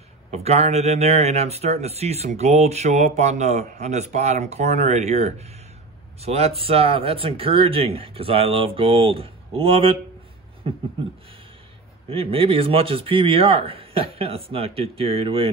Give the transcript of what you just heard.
of garnet in there, and I'm starting to see some gold show up on this bottom corner right here. So that's encouraging, because I love gold. Love it. Maybe as much as PBR. Let's not get carried away.